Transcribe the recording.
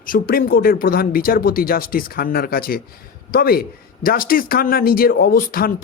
Supreme কোর্টের প্রধান বিচারপতি জাস্টিস খান্নার কাছে। তবে জাস্টিস খান্না নিজের অবস্থান